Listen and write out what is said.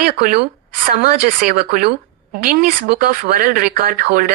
నాయకులు, సమాజ సేవకులు, Guinness Book of World Record holder.